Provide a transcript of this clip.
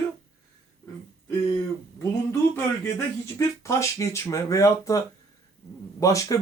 Bulunduğu bölgede hiçbir taş geçme veyahut da başka.